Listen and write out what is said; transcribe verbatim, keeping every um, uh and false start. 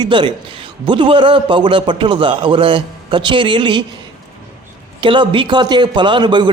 ಇದ್ದಾರೆ. ಬುಧವಾರ ಪಾವಗಡ ಪಟ್ಟಣದ ಅವರ ಕಚೇರಿಯಲ್ಲಿ ಕೆಲ ಬಿ ಖಾತೆ ಫಲಾನುಭವಿಗಳ.